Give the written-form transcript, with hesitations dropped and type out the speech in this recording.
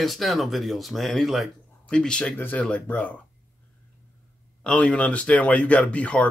Stand them videos, man. He be shaking his head like, bro, I don't even understand why you got to be hard.